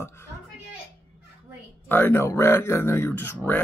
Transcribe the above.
Don't forget. Wait. I know, rat. I know you're just rat.